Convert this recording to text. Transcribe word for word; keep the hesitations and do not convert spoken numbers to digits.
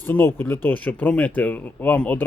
Установку для того, щоб промити, вам одразу.